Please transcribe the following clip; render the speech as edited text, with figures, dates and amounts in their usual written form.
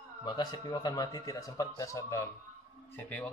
Maka CPU akan mati, tidak sempat kita shutdown. CPU.